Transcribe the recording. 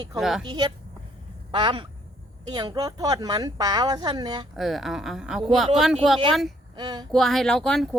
เขา เหรอ จีเฮ็ดปลาอหย่างรอทอดมันปลาว่าซั่นเนี่ย เออเอาคั่วก้อนคั่วก้อน เออ คั่วให้เราก้อนคั่ว